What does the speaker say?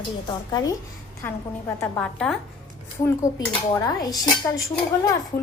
দিয়ে তরকারি, থানকুনি পাতা বাটা, ফুলকপির বড়া। এই শীতকাল শুরু হলো আর ফুল।